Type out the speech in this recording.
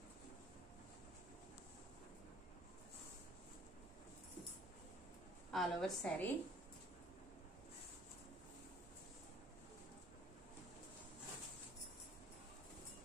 All over sari.